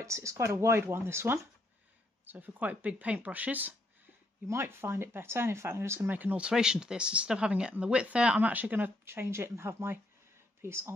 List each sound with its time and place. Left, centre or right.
0.0 s speech: right
0.7 s speech: right
2.3 s speech: right
4.5 s speech: right
6.5 s speech: centre; by 8.9 s right
9.0 s speech: right